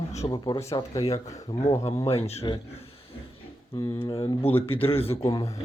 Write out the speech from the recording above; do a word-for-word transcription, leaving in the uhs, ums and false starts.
Щоб поросятка як мога менше м, були під ризиком.